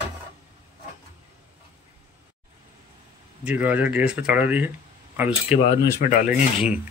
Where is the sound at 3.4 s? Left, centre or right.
Centre.